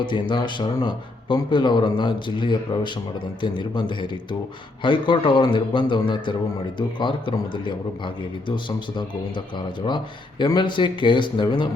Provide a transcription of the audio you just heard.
ವತಿಯಿಂದ ಶರಣ ಪಂಪ್ವೆಲ್ ಅವರನ್ನು ಜಿಲ್ಲೆಯ ಪ್ರವೇಶ ಮಾಡದಂತೆ ನಿರ್ಬಂಧ ಹೇರಿತ್ತು. ಹೈಕೋರ್ಟ್ ಅವರ ನಿರ್ಬಂಧವನ್ನು ತೆರವು ಮಾಡಿದ್ದು, ಕಾರ್ಯಕ್ರಮದಲ್ಲಿ ಅವರು ಭಾಗಿಯಾಗಿದ್ದು, ಸಂಸದ ಗೋವಿಂದ ಕಾರಜೋಳ, ಎಂಎಲ್ಸಿ ಕೆಎಸ್ ನವೀನ್.